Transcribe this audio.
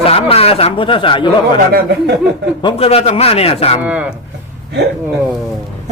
สามมาสามพุทธศาสตร์อยู่ว่านั้น ผมคิดว่าต้องมาเนี่ยสาม โอ้